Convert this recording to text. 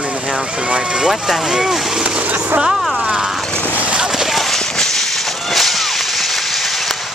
In the house and like, what the heck? Stop!